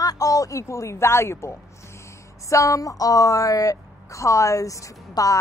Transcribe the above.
Not all equally valuable. Some are caused by